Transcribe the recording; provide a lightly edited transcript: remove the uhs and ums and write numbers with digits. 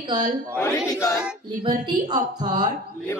Political liberty of thought.